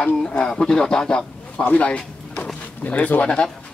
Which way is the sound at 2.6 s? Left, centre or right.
Left.